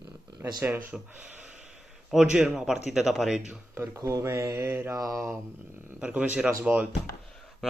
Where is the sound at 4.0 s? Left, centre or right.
Right.